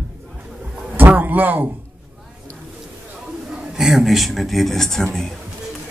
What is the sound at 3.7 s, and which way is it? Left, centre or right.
Speech, centre.